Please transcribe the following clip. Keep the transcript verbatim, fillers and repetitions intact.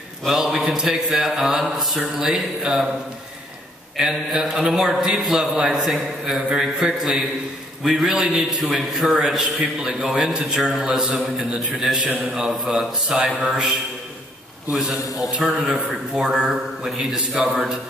Well, we can take that on, certainly. Um, and uh, on a more deep level, I think, uh, very quickly, we really need to encourage people to go into journalism in the tradition of uh, Sy Hersh, who is an alternative reporter when he discovered.